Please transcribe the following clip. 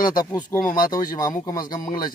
تپوس کوم، ما ته وایي چې مامو کم از کم موږ له.